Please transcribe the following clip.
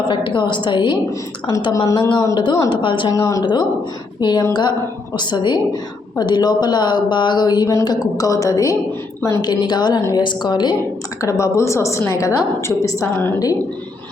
పర్ఫెక్ట్గా వస్తాయి. అంత మందంగా ఉండదు, అంత పలచంగా ఉండదు, మీడియంగా వస్తుంది. అది లోపల బాగా ఈవెన్గా కుక్ అవుతుంది. మనకి ఎన్ని కావాలో అన్ని వేసుకోవాలి. అక్కడ బబుల్స్ వస్తున్నాయి కదా, చూపిస్తానండి.